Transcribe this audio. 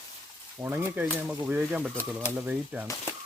ഉണങ്ങിക്കഴിഞ്ഞാൽ നമുക്ക് ഉപയോഗിക്കാൻ പറ്റത്തുള്ളൂ. നല്ല വെയിറ്റാണ്.